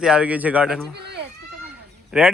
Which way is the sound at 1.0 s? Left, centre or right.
Right.